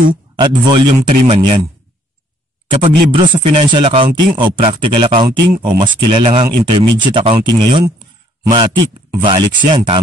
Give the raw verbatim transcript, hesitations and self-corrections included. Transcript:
two at Volume three man yan. Kapag libro sa financial accounting o practical accounting o mas kilala ngang intermediate accounting ngayon, matik, Valix yan, tama.